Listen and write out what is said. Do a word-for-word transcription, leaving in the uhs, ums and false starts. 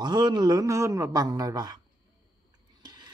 Hơn, lớn hơn và bằng này vào.